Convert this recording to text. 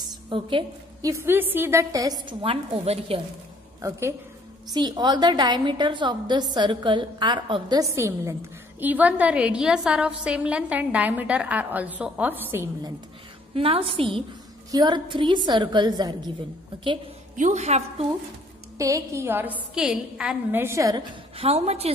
Okay, if we see the test 1 over here, okay, see all the diameters of the circle are of the same length. Even the radius are of same length and diameter are also of same length. Now see, here three circles are given. Okay, you have to take your scale and measure how much is